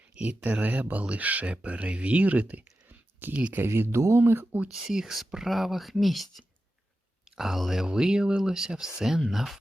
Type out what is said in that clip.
І треба лише перевірити кілька відомих у цих справах місць. Але виявилося все навпаки.